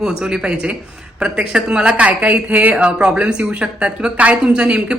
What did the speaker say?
पोहोचवली पाहिजे. प्रत्यक्षात तुम्हाला काय काय इथे प्रॉब्लेम्स येऊ शकतात किंवा काय तुमचे नेमके.